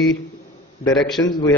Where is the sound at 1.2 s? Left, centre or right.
Centre.